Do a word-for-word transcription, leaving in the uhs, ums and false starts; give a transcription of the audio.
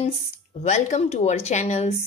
Welcome to our channel.